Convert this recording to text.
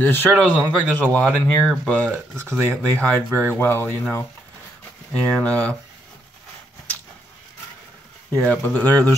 It sure doesn't look like there's a lot in here, but it's because they hide very well, you know. And yeah, but there's